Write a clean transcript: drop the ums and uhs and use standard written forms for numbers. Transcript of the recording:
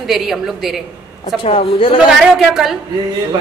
दे रही है, हम लोग दे रहे हैं। अच्छा, मुझे तुम लोग आ रहे हो क्या कल?